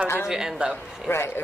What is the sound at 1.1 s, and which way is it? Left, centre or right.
Speech, left.